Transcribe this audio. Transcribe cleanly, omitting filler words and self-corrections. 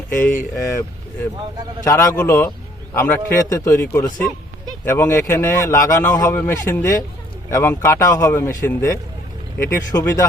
এই চারাগুলো আমরা ট্রেতে তৈরি করেছি এবং এখানে লাগানো হবে মেশিন দিয়ে এবং কাটাও হবে মেশিন দিয়ে। এটির সুবিধা।